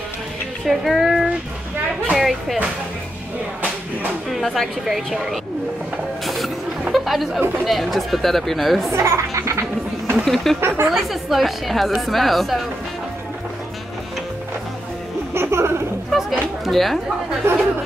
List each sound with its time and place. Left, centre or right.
0.7 s speech: centre
4.3 s a woman's voice: centre
6.2 s music: centre
6.9 s a woman's voice: centre
8.9 s a child's voice: right
10.1 s a woman's voice: centre
15.3 s a sound: right
16.1 s a woman's voice: centre
17.4 s speech: right